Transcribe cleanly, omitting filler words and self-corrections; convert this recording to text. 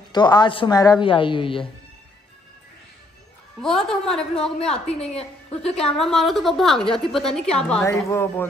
तो आज सुमैरा भी आई हुई है। वो तो हमारे ब्लॉग में आती नहीं है, उससे कैमरा मारो तो वो भाग जाती, पता नहीं क्या बात है। वो।